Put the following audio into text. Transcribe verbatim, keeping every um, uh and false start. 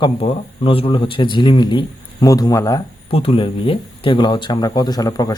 কাব্য নজরুল হচ্ছে ঝিলিমিলি, মধুমালা, পুতুলের বিয়ে। এগুলো হচ্ছে আমরা কত সালে প্রকাশ।